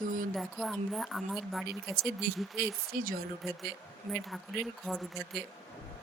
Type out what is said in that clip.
তো দেখো, আমরা আমার বাড়ির কাছে দিঘিতে এসেছি জল উঠাতে, মানে ঠাকুরের ঘট উঠাতে।